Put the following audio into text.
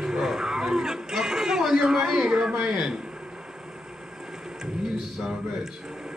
Oh, come on, you're on my hand. Get off my hand. You son of a bitch.